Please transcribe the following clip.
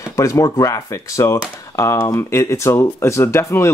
But it's more graphic, so it's a definitely